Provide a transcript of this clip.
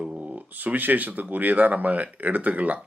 சுவிசேஷத்துக்குரியதா நம்ம எடுத்துக்கலாம்.